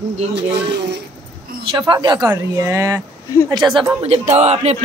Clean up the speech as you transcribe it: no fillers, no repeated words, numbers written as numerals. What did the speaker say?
शफा क्या कर रही है? अच्छा सफा, मुझे बताओ, आपने।